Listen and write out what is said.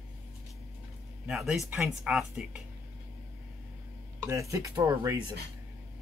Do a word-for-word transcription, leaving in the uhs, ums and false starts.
Now these paints are thick. They're thick for a reason.